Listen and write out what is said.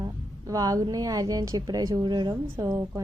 వాగుని ఆర్యాన్ష్ ఇప్పుడే చూడడం. సో.